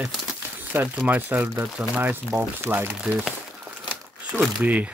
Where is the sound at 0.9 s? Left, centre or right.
Centre.